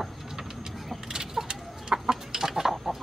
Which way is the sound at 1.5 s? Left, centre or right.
Right.